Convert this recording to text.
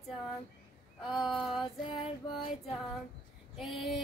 Azərbaycan.